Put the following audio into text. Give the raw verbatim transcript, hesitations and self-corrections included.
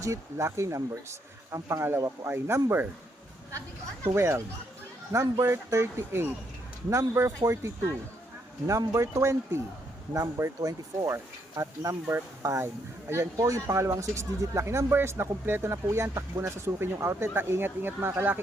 Lucky numbers. Ang pangalawa po ay number twelve, number thirty-eight, number forty-two, number twenty, number twenty-four, at number five. Ayan po yung pangalawang six-digit lucky numbers. Na kumpleto na po yan. Takbo na sa suki yung outlet. Ingat-ingat mga kalaki.